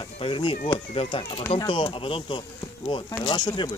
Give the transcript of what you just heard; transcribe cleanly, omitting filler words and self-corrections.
Поверни, вот, тебя вот так. А потом то, а потом то. Вот. Она что требует?